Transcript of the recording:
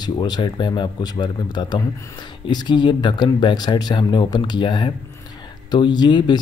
और साइड पे है, मैं आपको इस बारे में बताता हूँ। इसकी ये ढक्कन बैक साइड से हमने ओपन किया है। तो ये।